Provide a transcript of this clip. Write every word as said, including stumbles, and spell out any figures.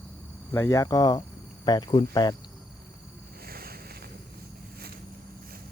ระยะก็แปดคูณแปด